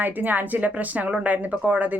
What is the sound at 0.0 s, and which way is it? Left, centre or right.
Speech, right.